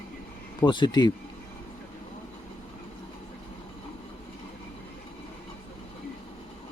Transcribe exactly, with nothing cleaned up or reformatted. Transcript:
Positive.